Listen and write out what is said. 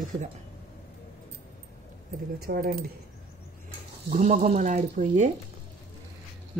కలుపుదాం. అదిగో చూడండి, గుమగుమలాడిపోయే.